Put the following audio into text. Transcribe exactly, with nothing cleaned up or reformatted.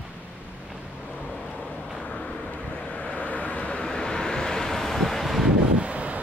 (no speech)